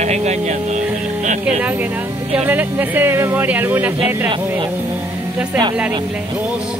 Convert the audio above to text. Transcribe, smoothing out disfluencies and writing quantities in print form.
Engañando. Que no, que no. Yo me sé de memoria algunas letras, pero no sé hablar inglés.